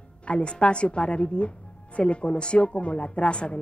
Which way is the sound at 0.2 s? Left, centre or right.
Left.